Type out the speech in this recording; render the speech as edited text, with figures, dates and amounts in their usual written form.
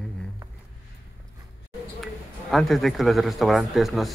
Antes de que los restaurantes nos